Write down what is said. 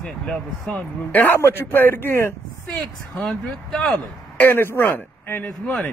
Leather sunroof. And how much you paid again? $600. And it's running. And it's running.